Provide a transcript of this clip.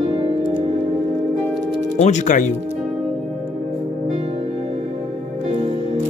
Onde caiu?